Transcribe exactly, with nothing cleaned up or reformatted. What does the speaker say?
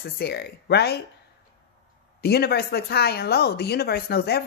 Necessary, right? The universe looks high and low. The universe knows everything.